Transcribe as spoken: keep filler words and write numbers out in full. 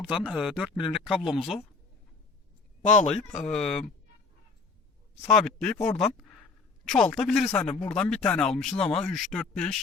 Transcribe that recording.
Buradan e, dört milimlik kablomuzu bağlayıp e, sabitleyip oradan çoğaltabiliriz. Hani buradan bir tane almışız ama üç, dört, beş.